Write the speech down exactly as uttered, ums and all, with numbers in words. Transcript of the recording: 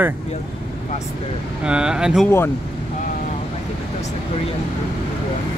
Built faster. Uh, and who won? Uh, I think it was the Korean group who won.